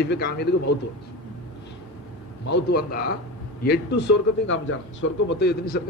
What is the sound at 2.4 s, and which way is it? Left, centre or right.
Speech, left.